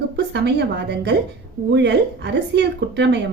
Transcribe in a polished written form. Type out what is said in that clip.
சமயவாதங்கள், ஊழல், அரசியல் குற்றமயம்.